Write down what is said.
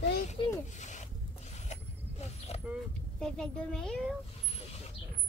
فلفل دلمه.